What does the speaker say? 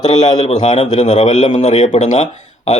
മാത്രമല്ല അതിൽ പ്രധാനം ഇതിൽ നിറവല്ലം എന്നറിയപ്പെടുന്ന